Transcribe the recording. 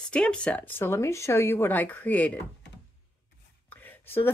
Stamp set. So let me show you what I created. So the